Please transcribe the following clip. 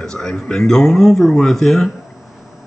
As I've been going over with you.